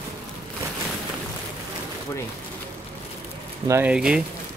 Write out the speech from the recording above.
Apa ni? Naik lagi.